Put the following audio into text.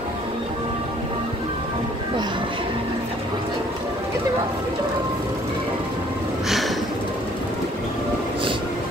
Wow. Get the rocks, get the rocks.